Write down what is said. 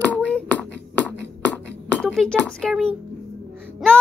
No way. Don't be jump scare me. No!